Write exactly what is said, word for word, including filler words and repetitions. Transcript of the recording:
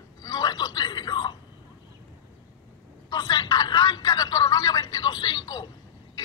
No es doctrina. Entonces arranca Deuteronomio veintidós cinco.